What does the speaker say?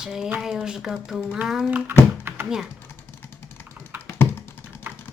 Czy ja już go tu mam? Nie.